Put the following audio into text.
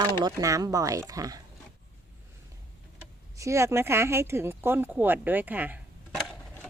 ต้องรดน้ำบ่อยค่ะ เชือกนะคะให้ถึงก้นขวดด้วยค่ะ